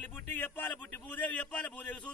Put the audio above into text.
పుట్టి చెప్పాలి, పుట్టి భూదేవి చెప్పాలి, భూదేవి.